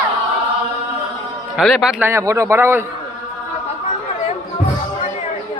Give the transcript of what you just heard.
હલે પાટલા, અહીંયા ફોટો પડાવો.